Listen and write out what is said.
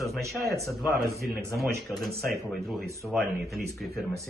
Означає? Це два роздільних замочки, один сейфовий, другий сувальний італійської фірми.